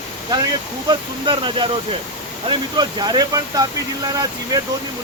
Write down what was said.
કારણ કે ખૂબ જ સુંદર નજારો છે. અને મિત્રો, જ્યારે પણ તાપી જિલ્લાના ચીમેર ધોધની